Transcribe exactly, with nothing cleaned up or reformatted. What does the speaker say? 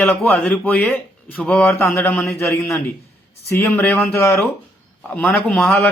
అదిరిపోయే శుభవార్త అందడం అనేది జరిగిందండి. సీఎం రేవంత్ గారు మనకు మహాలక్ష్మి.